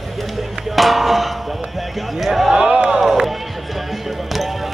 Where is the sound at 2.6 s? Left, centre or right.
Right.